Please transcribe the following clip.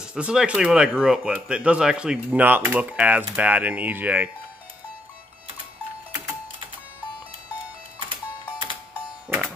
This is actually what I grew up with. It does actually not look as bad in EJ. Wow.